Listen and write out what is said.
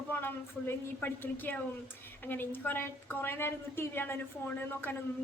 പോകണം, ഫുള്ള് ഇനി പഠിക്കലൊക്കെ ആവും. അങ്ങനെ ഇനി കുറേ കുറേ നേരം TV കാണാനും ഫോണ് നോക്കാനൊന്നും.